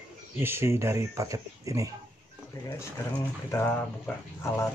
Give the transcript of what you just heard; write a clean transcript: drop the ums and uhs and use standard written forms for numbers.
isi dari paket ini. Oke guys, sekarang kita buka alat.